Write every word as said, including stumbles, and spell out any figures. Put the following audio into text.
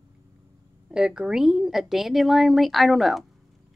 A green, a dandelion leaf, I don't know.